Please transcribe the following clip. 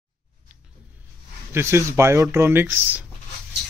This is Biotronics.